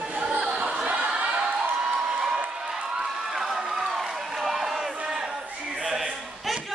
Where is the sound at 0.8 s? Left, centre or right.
Right.